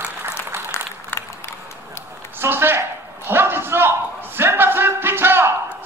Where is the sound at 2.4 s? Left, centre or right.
Right.